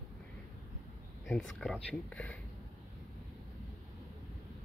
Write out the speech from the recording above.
And scratching.